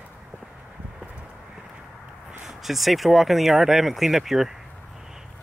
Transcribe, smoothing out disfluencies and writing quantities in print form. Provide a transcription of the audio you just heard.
Is it safe to walk in the yard? I haven't cleaned up your